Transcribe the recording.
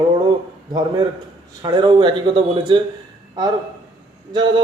বড় বড় ধর্মের ষাঁড়েরাও একই কথা বলেছে। আর যারা যারা।